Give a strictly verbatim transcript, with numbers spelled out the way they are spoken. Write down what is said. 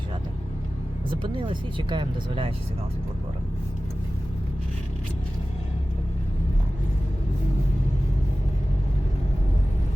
Зупинились і чекаємо дозволяючий сигнал світлофору.